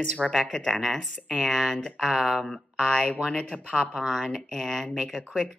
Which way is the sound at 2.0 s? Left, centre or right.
Centre.